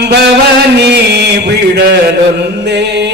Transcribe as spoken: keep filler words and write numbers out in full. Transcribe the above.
Bhavani ಬಿಡಲೊಲ್ಲೆ.